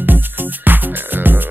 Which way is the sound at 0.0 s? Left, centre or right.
Right.